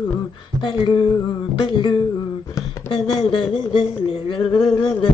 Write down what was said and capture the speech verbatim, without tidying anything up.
Balloon, balloon.